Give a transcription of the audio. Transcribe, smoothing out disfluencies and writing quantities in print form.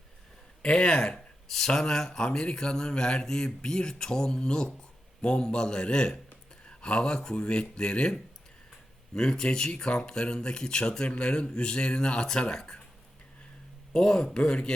Eğer sana Amerika'nın verdiği bir tonluk bombaları hava kuvvetleri mülteci kamplarındaki çadırların üzerine atarak o bölge.